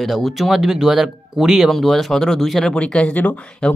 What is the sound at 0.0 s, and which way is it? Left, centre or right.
Speech, centre.